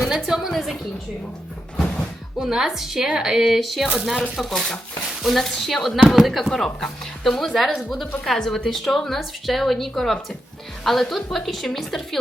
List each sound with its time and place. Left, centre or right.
0.0 s a sound: centre
1.7 s music: centre
2.5 s a woman's voice: centre
3.5 s a woman's voice: centre